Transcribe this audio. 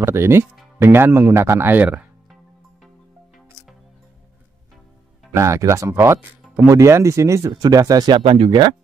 Seperti ini dengan menggunakan air. Nah, kita semprot. Kemudian di sini sudah saya siapkan juga.